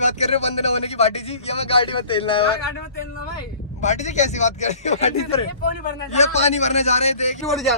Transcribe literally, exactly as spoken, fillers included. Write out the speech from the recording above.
बात कर रहे हो बंद ना होने की भाटी जी, ये मैं गाड़ी में तेल ना है। गाड़ी में तेल ना भाई। भाटी जी कैसी बात कर रही हो भाटी जी? ये पानी भरने ये पानी भरने जा रहे थे।